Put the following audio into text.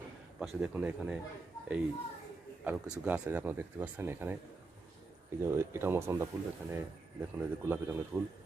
পাশে দেখুন এখানে এই আরও কিছু গাছ আছে, আপনারা দেখতে পাচ্ছেন এখানে। এই যে এটা মসন্দা ফুল, এখানে দেখুন এই যে গোলাপি রঙের ফুল।